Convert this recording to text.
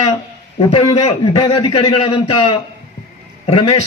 ಉಪ ವಿಭಾಗಾಧಿಕಾರಿಗಳಾದಂಥ ರಮೇಶ್.